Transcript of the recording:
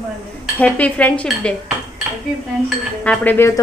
Happy friendship day. Happy friendship day. આપણે બે તો.